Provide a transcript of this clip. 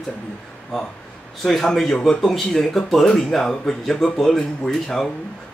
整理啊，所以他们有个东西的一个柏林啊，不以前不是柏林围墙。